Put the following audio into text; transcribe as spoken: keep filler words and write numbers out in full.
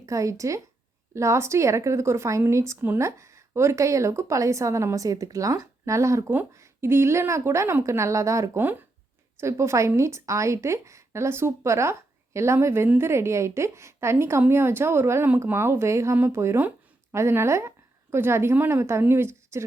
ஆயிட்டு லாஸ்ட்டு இறக்குறதுக்கு ஒரு ஃபைவ் மினிட்ஸ்க்கு முன்னே ஒரு கை அளவுக்கு பழைய சாதம் நம்ம சேர்த்துக்கலாம், நல்லாயிருக்கும். இது இல்லைன்னா கூட நமக்கு நல்லா தான் இருக்கும். ஸோ இப்போ ஃபைவ் மினிட்ஸ் ஆகிட்டு நல்லா சூப்பராக எல்லாமே வெந்து ரெடி ஆகிட்டு, தண்ணி கம்மியாக வச்சா ஒரு வேளை நமக்கு மாவு வேகாமல் போயிடும். அதனால் கொஞ்சம் அதிகமாக நம்ம தண்ணி வச்சிரு.